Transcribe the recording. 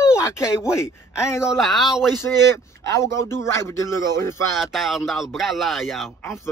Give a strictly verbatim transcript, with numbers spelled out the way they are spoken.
I can't wait. I ain't gonna lie. I always said I would go do right with this little five thousand dollars, but I lie, y'all. I'm